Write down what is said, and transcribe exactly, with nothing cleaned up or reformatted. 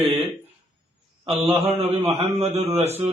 আল্লাহর নবী মুহাম্মদুর রাসূল।